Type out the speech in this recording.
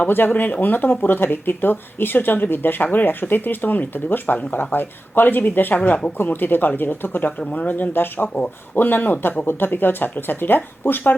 নবজাগরণের অন্যতম পুরোধা ব্যক্তিত্ব ঈশ্বরচন্দ্র বিদ্যাসাগরের 133তম মৃত্যু দিবস পালন করা হয়। কলেজে বিদ্যাসাগরের আবক্ষ মূর্তিতে কলেজের অধ্যক্ষ ডক্টর মনোরঞ্জন দাস সহ অন্যান্য অধ্যাপক, অধ্যাপিকা ও ছাত্রছাত্রীরা পুষ্পার্ঘ্য।